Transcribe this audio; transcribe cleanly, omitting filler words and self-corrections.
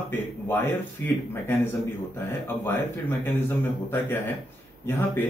पे wire feed mechanism भी होता है। अब wire feed mechanism में होता क्या है, यहाँ पे।